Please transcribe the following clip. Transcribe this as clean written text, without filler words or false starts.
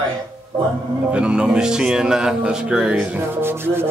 Venom no Miss Chin now. That's crazy.